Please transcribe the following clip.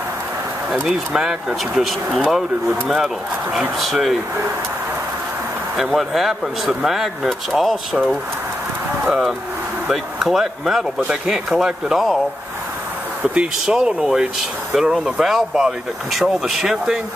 And these magnets are just loaded with metal, as you can see. And what happens, the magnets also, they collect metal, but they can't collect it all. But these solenoids that are on the valve body that control the shifting,